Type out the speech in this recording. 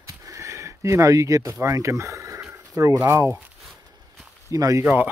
You know, you get to thinking through it all. You know, you got